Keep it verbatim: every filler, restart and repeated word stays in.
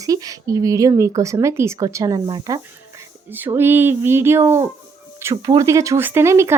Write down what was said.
ఈ వీడియో మీకోసమే తీసుకొచ్చానమాట. సో ఈ వీడియో చు పూర్తిగా చూస్తేనే మీకు.